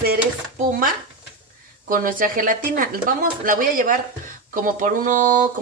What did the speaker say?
Hacer espuma con nuestra gelatina. La voy a llevar como por